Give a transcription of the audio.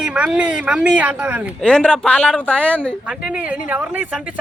Mummy mummy అంటానండి. ఏంద్రా పాలు అడుగుతా ఏంది? అంటే నేను ఎవరిని సంటి.